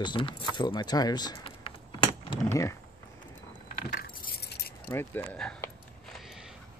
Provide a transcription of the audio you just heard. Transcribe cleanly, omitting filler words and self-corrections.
System to fill up my tires in here. Right there.